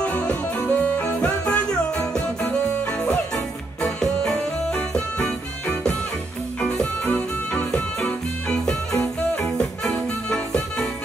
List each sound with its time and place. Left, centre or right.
0.0 s music: centre
3.8 s music: centre